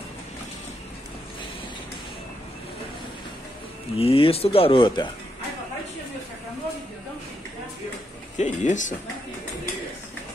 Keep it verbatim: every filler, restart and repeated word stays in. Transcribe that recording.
Isso, garota. Que isso?